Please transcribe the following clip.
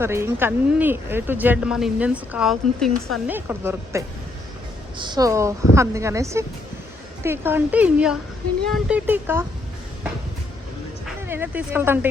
సరే, ఇంక అన్నీ A to Z మన ఇండియన్స్ కావాల్సిన థింగ్స్ అన్నీ ఇక్కడ దొరుకుతాయి. సో అందుకనేసి టీకా అంటే ఇండియా, ఇండియా అంటే టీకా. నేనే తీసుకెళ్తాను.